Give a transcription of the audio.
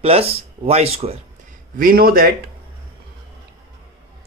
Plus y square. We know that.